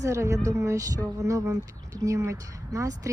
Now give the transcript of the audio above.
Я думаю, що воно вам підніме настрій.